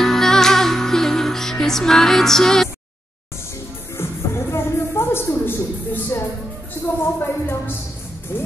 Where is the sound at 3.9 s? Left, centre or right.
Left.